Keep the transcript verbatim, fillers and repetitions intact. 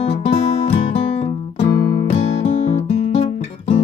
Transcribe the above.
(no speech)